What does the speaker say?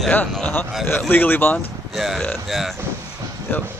Yeah, I don't know. Yeah, Legally Blonde. Yeah. Yep.